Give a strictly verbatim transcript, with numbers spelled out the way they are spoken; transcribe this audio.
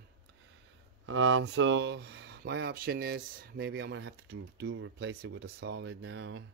Um, so my option is maybe I'm gonna have to do, do replace it with a solid now.